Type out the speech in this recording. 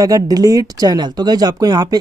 आएगा delete channel. तो guys आपको यहाँ पे